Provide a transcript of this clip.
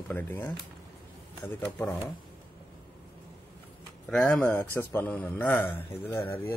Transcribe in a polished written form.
பண்ணிட்டீங்க. அதுக்கப்புறம் ரேமை அக்சஸ் பண்ணணும்னா இதில் நிறைய.